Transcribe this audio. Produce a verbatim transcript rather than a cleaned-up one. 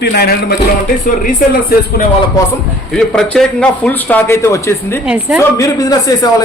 Nine hundred మధ్యలో ఉంటాయి. So resellers చేసుకునే వాళ్ళ కోసం ఇవి ప్రత్యేకంగా ఫుల్ స్టాక్ అయితే వచ్చేసింది. Yes, sir. So మీరు బిజినెస్ చేసే వాళ్ళు.